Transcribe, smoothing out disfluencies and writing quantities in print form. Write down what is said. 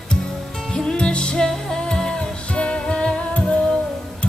In the shallow.